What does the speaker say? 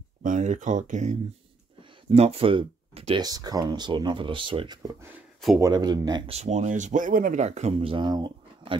Mario Kart game. Not for this console, not for the Switch, but for whatever the next one is. Whenever that comes out, I